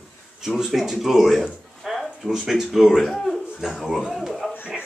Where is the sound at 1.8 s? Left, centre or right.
Centre.